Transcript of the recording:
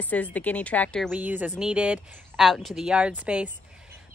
This is the Guinea tractor we use as needed out into the yard space.